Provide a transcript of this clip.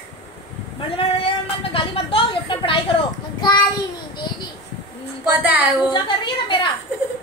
गाली मत दो, ये अपना पढ़ाई करो। गाली नहीं दे रही। पता है वो। पूजा कर रही है ना मेरा।